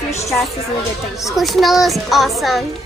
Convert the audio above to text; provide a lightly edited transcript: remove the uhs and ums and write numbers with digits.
Your stress isn't a good thing. Squishmallow is awesome.